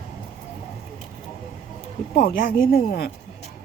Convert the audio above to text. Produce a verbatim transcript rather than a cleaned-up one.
ปอกยากนิดนึงอ่ะ